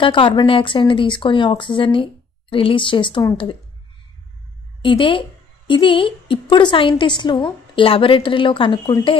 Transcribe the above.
Carbon డైఆక్సైడ్ని తీసుకొని ఆక్సిజన్ని release చేస్తూ ఉంటుంది. ఇది ఇప్పుడు సైంటిస్టులు ల్యాబొరేటరీలో కనుక్కుంటే.